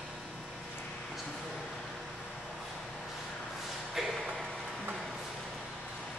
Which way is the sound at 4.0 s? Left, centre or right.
Centre.